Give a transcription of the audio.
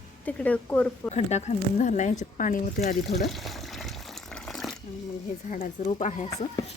तिकडं कोरफड. खड्डा खांदून झाला, ह्याच्यात पाणी होतं आधी थोडं आणि मग हे झाडाचं रोप आहे असं.